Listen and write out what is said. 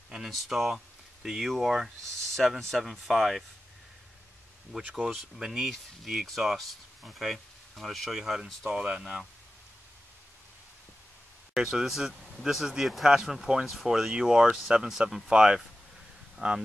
And install the UR775, which goes beneath the exhaust. Okay, I'm going to show you how to install that now. Okay, so this is the attachment points for the UR775.